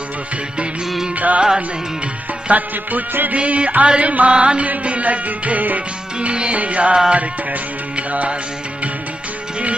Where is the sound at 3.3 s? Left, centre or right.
Right.